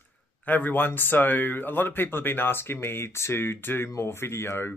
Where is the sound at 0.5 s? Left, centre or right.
Left.